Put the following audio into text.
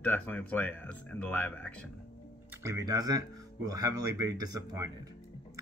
Definitely play as in the live action. If he doesn't, we'll heavily be disappointed.